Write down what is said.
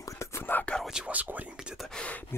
Вы на огороде, у вас корень где-то.